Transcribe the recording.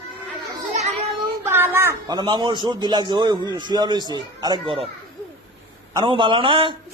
মানে মামুর সুর দিলাক যে ওই শুয়া লইছে আরেক গরম। আর মামু বালা না?